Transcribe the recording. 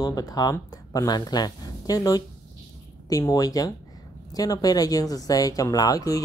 នួនបឋមប៉ុន្មានខ្លះ។ អញ្ចឹងដូចទី1អញ្ចឹងនៅពេលដែលយើងសរសេរចម្លើយគឺ